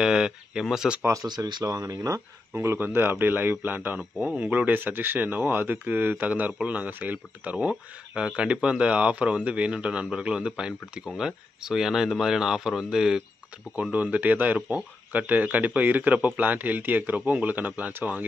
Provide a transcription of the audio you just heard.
MSS parcel சர்வீஸில் வாங்கினீங்கன்னா உங்களுக்கு வந்து அப்படியே லைவ் பிளான்ட்டாக அனுப்புவோம். உங்களுடைய சஜஷன் என்னவோ அதுக்கு தகுந்தாற்போல் நாங்கள் செயல்பட்டு தருவோம். கண்டிப்பாக அந்த ஆஃபரை வந்து வேணுன்ற நண்பர்கள் வந்து பயன்படுத்திக்கோங்க. ஸோ ஏன்னா இந்த மாதிரியான ஆஃபர் வந்து திரும்ப கொண்டு வந்துகிட்டே தான் இருப்போம். கண்டிப்பாக இருக்கிறப்போ பிளான்ட் ஹெல்த்தியாக இருக்கிறப்போ உங்களுக்கான பிளான்ட்ஸை வாங்கி.